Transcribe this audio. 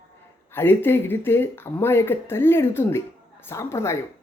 అడిగితే గిడితే అమ్మాయి యొక్క తల్లి అడుగుతుంది, సాంప్రదాయం.